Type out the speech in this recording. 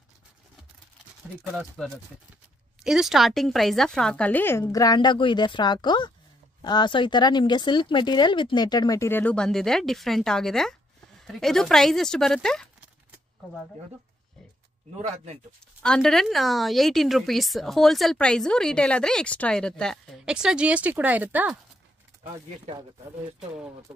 Three colours ಬರುತ್ತೆ. ಇದು starting ಪ್ರೈಸಾ ಫ್ರಾಕಲ್ಲಿ? ಗ್ರ್ಯಾಂಡಾಗೂ ಇದೆ ಫ್ರಾಕು. ಸೊ ಈ ಥರ ನಿಮಗೆ silk material with netted material ಬಂದಿದೆ, ಡಿಫ್ರೆಂಟ್ ಆಗಿದೆ. ಇದು ಪ್ರೈಸ್ ಎಷ್ಟು ಬರುತ್ತೆ? ಯಾವುದು? 118. ₹118 wholesale price. Retail ಆದರೆ ಎಕ್ಸ್ಟ್ರಾ ಇರುತ್ತೆ. ಎಕ್ಸ್ಟ್ರಾ GST ಕೂಡ ಇರುತ್ತಾ? GST ಆಗುತ್ತೆ. ಅದು ಎಷ್ಟು?